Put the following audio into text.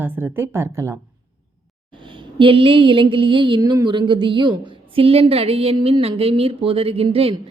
பாசுரத்தை பார்க்கலாம். எல்லே இளங்கிளியே இன்னும் உறங்குதியோ, சில்லென்று அழையேன்மின் நங்கைமீர் போதருகின்றேன்.